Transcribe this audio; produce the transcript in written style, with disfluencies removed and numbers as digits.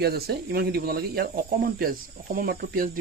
পিঁয়াজ আছে, ইমানখিনি দিব নালাগে। ইয়াৰ অকণমান পিঁয়াজ, অকণমান মাত্ৰ পিঁয়াজ।